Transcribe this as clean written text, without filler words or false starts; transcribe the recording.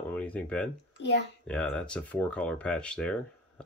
What do you think, Ben? Yeah. Yeah, that's a 4-color patch there.